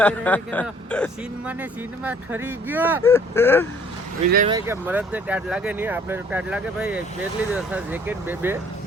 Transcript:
સીનમાં ને સીનમાં ઠરી ગયો. વિજયભાઈ કે મરદને ટાટ લાગે નહીં, આપણે તો ટાટ લાગે ભાઈ. પહેરી લીધો જેકેટ બે બે.